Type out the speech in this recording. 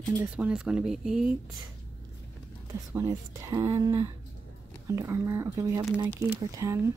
And this one is going to be 8. This one is 10. Under Armour. Okay, we have Nike for 10.